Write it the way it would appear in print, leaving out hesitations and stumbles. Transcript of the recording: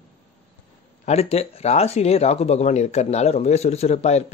அடுத்து ராசியிலே ராகு பகவான் இருக்கிறதுனால ரொம்பவே சுறுசுறுப்பாக இருப்பீங்க.